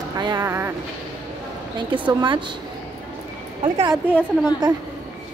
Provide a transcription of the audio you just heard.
Kaya, thank you so much. Halika ate, asa naman ka?